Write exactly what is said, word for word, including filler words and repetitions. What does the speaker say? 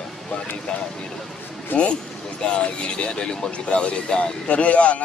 Barika gitu. Hmm? Kita gini dia ada limon kita barika. Serius.